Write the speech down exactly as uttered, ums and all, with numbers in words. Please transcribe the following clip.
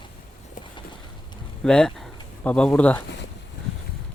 Ve baba burada.